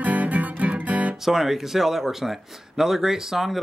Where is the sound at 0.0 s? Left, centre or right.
Right.